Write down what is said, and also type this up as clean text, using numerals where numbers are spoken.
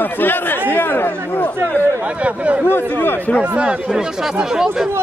Серый! Ну, Серег! Серег, Серег.